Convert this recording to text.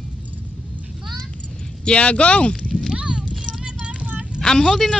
Yeah, go. I'm holding the